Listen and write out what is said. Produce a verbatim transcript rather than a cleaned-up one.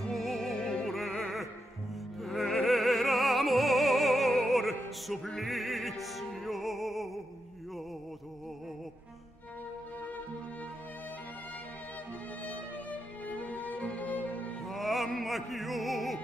Pure per amor supplizio io do. Ah, mai più.